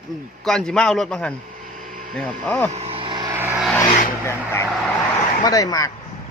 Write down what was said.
ก่อนสิมาเอารถบางหัน นี่ครับอ๋อ แดงไก่ มาได้หมาก